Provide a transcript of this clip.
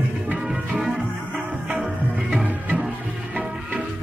(no speech)